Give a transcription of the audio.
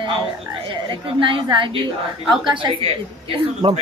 Recognise ಆಗಿ ಅವಕಾಶ ಸಿಕ್ಕಿದ್ದಕ್ಕೆ. Madam.